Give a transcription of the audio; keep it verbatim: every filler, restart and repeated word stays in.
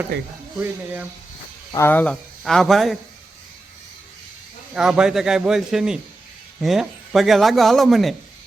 કોઈ નહીં એમ. આ હાલો, આ ભાઈ, આ ભાઈ તો કાંઈ બોલશે નહીં. હે, પગે લાગો, હાલો મને.